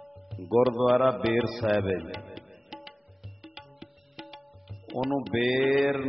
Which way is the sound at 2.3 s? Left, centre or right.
Centre.